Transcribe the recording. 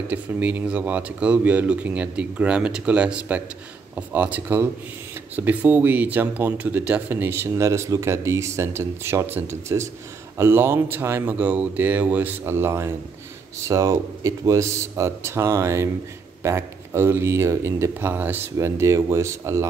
Different meanings of article. We are looking at the grammatical aspect of article. So before we jump on to the definition, let us look at these short sentences. A long time ago, there was a lion. So it was a time back earlier in the past when there was a lion.